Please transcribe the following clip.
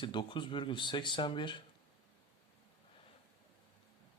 9,81.